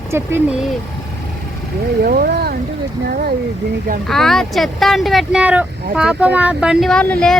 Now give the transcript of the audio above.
చెప్పింది. ఎవరో అంటూ పెట్టినారా దీనికి? ఆ చెత్త అంటు పెట్టినారు పాపం. ఆ బండి వాళ్ళు లేరు.